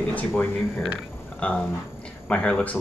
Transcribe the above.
It's your boy Mew here. My hair looks a